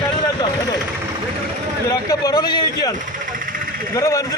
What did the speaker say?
കേട്ടോ, ഇവരൊക്കെ പുറമെ ജീവിക്കുകയാണ്. ഇവരുടെ മനസ്സിൽ.